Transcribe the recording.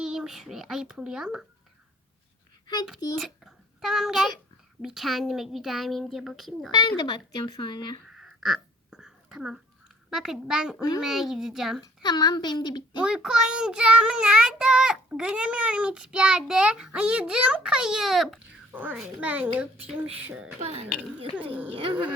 Şuraya ayıp oluyor ama. Hadi. Tamam gel. Bir kendime güzel miyim diye bakayım da. Ben de bakacağım sonra. Tamam. Bak hadi ben uyumaya gideceğim. Tamam, benim de bitti. Uyku oyuncağımı nerede? Göremiyorum hiçbir yerde. Ayıcığım kayıp. Ay ben yatayım şöyle. Ben de yatayım.